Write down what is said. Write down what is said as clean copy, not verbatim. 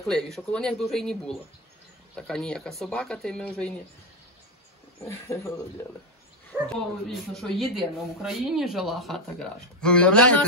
Що коло них би вже й не було. Така ніяка собака, та й ми вже й не робили. То, звісно, що єдина в Україні жила хата граждан. Ви уявляєте?